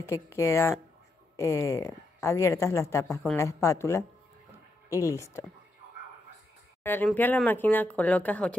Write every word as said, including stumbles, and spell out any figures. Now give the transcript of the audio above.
Que quedan eh, abiertas, las tapas con la espátula y listo. Para limpiar la máquina colocas